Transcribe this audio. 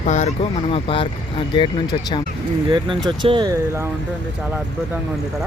Park. మనం ఆ park gate నుంచి వచ్చాము. గేట్ నుంచి వచ్చి ఇలా ఉంటుంది, చాలా అద్భుతంగా ఉంది ఇక్కడ.